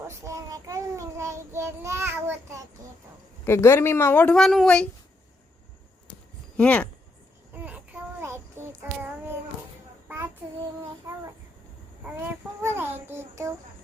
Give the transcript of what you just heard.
એને ગરમી લાગી એટલે આવો થતી. કે ગરમીમાં ઓઢવાનું હોય, હે? એને ખવડાવી દીધું, હવે પાછું એને હવે ખવડાવી દીધું.